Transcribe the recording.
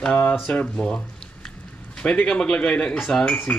Serve mo, pwede ka maglagay ng isang sili.